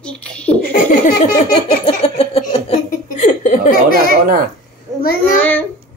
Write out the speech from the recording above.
Oh, kauna, kauna. Mana?